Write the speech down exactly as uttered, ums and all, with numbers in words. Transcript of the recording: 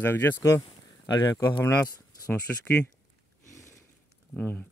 Jak dziecko, ale ja kocham las, to są szyszki.